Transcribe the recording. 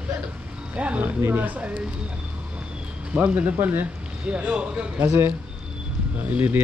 Nah, ini dia. Bang, ke depan ya. Iya. Kasih. Nah, ini dia.